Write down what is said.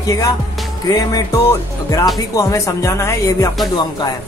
देखिएगा क्रोमेटोग्राफी को हमें समझाना है, ये भी आपका 2 अंक का है।